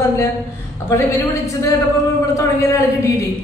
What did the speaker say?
വന്നില്ല. അപ്പോൾ ഇവര് വിളിച്ചത് കേട്ടപ്പോൾ ഇവിടെ തുടങ്ങിയ ഒരാൾ കിട്ടിയിട്ടി.